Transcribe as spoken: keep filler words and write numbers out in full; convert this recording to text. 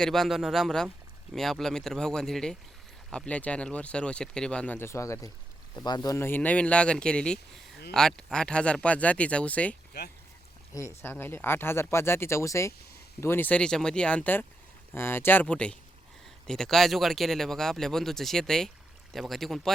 शेतकरी बांधवांनो, राम राम. मी आपला मित्र भगवान धिरडे. आपल्या चॅनलवर सर्व शेतकरी बांधवांचं स्वागत आहे. तर बांधवांनो, ही नवीन लागण केलेली आठ आठ हजार पाच जातीचा ऊस आहे. हे सांगायले आठ हजार पाच जातीचा ऊस आहे. दोन्ही सरीच्या मध्ये अंतर अं, चार फूट आहे. तिथं काय जुगाड केलेलं आहे बघा. आपल्या बंधूचं शेत आहे त्या बघा तिकडून.